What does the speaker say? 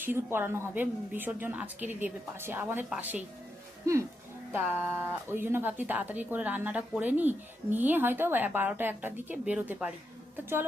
সিঁদুর পরানো হবে, বিসর্জন আজকেরই দেবে পাশে, আমাদের পাশেই। তা ওই জন্য ভাবছি তাড়াতাড়ি করে রান্নাটা করে নিই, নিয়ে হয়তো 12টা 1টার দিকে বেরোতে পারি। তো চলো।